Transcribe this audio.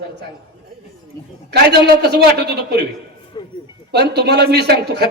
चांगलं. काय जमलं तसं वाटत होतं पूर्वी, पण तुम्हाला मी सांगतो.